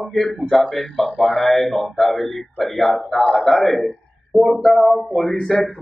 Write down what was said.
અંગે પૂજાબેન મકવાણાએ નોંધાવેલી ફરિયાદના આધારે બોરતળાવ પોલીસે.